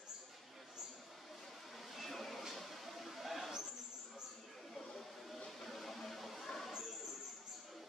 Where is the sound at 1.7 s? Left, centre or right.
Centre.